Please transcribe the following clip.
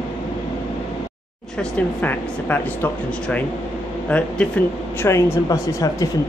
Interesting facts about this Docklands train. Different trains and buses have different